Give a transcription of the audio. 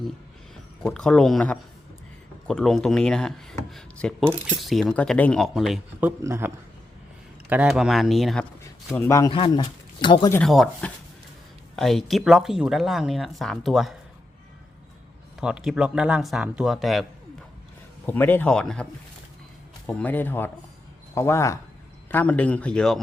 กดเข้าลงนะครับ กดลงตรงนี้นะฮะ เสร็จปุ๊บชุดสีมันก็จะเด้งออกมาเลยปุ๊บนะครับ ก็ได้ประมาณนี้นะครับ ส่วนบางท่านนะเขาก็จะถอด ไอ้กิ๊บล็อกที่อยู่ด้านล่างนี้นะสามตัว ถอดกิ๊บล็อกด้านล่างสามตัว แต่ ผมไม่ได้ถอดนะครับ ผมไม่ได้ถอด เพราะว่าถ้ามันดึงเพเยอออก